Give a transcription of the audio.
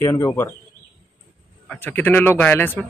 उनके ऊपर। अच्छा, कितने लोग घायल हैं इसमें?